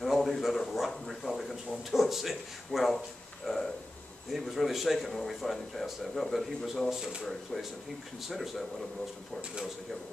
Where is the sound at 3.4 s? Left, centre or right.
Centre.